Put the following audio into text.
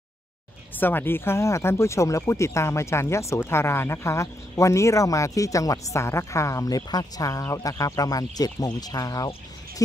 สวัสดีค่ะท่านผู้ชมและผู้ติดตามอาจารย์ยโสธรานะคะ วันนี้เรามาที่จังหวัดสารคามในภาคเช้านะคะ ประมาณ7 โมงเช้า